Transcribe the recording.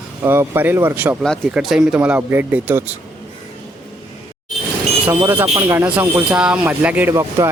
परेल वर्कशॉपला, तिकडचाही मी तुम्हाला अपडेट देतोच. समोरच आपण गणेश संकुलचा मधला गेट बघतो.